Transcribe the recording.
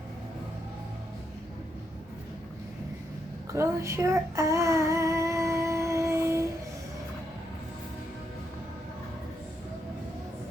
Close your eyes.